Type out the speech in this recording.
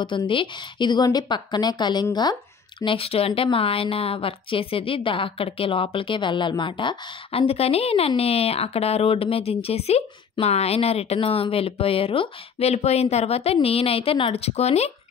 అవుతుంది. ఇదిగోండి పక్కనే కళింగ. నెక్స్ట్ అంటే మా ఆయన వర్క్ చేసేది అక్కడికి లోపలికే వెళ్ళాలన్నమాట. అందుకని నన్ను అక్కడ రోడ్డు మీద దించేసి మా ఆయన రిటర్న్ వెళ్ళిపోయారు. వెళ్ళిపోయిన తర్వాత నేనైతే నడుచుకొని.